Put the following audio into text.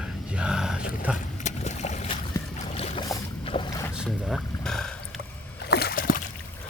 이야, 좋다. 좋습니다.